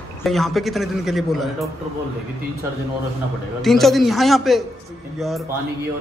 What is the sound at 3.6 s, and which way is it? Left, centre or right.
A man's voice, centre.